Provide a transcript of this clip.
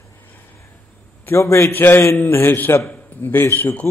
क्यों बेचैन है सब बेसुकून।